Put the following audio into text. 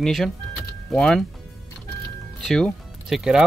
Ignition. 1, 2, take it out.